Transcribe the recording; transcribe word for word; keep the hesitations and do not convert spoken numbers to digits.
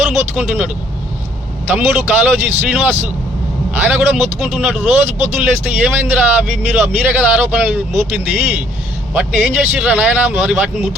మొత్తుకుంటున్నాడు. తమ్ముడు కాళోజీ శ్రీనివాస్ ఆయన కూడా మొత్తుకుంటున్నాడు. రోజు పొద్దున్న లేస్తే ఏమైందిరా, అవి మీరు మీరే కదా ఆరోపణలు మోపింది, వాటిని ఏం చేసిర్రా నాయన, మరి వాటిని ముట్టు.